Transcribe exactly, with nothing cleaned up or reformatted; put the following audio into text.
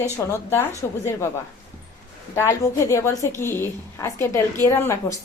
সনদদা সবুজের বাবা ডাল মুখে দিয়ে বলছে কি, আজকে ডাল কে রান্না করছে?